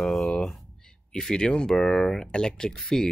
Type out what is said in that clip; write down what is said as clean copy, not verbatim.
If you remember, electric field.